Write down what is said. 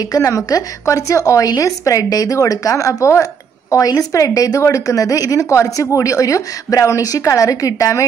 നമുക്ക് കുറച്ച് oil spread ചെയ്ത് കൊടുക്കാം. അപ്പോൾ ഓയിൽ സ്പ്രെഡ് ചെയ്ത് കൊടുക്കുന്നത് ഇതിന് കുറച്ചുകൂടി ഒരു ബ്രൗണിഷ് കളർ കിട്ടാൻ.